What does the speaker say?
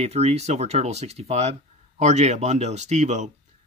3, Silver Turtle 65, RJ Abundo, Steve-O,